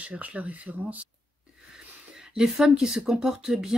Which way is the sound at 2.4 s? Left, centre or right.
Centre.